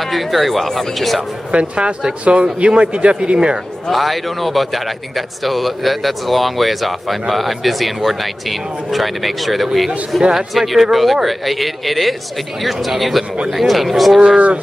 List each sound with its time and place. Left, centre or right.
0.0 s speech: centre
1.5 s speech: right
3.9 s speech: centre